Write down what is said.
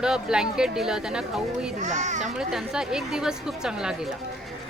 Blanket दिलं, त्यांना खाऊही दिला, त्यामुळे त्यांचा एक दिवस खूप चांगला गेला.